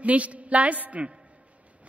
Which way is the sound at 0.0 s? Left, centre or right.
Right.